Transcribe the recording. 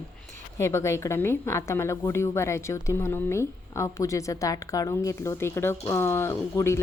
हे बघा, इकडं मी आता मला गुढी उभारायची होती म्हणून मी पूजेचं ताट काढून घेतलं होतं. इकडं गुढीला.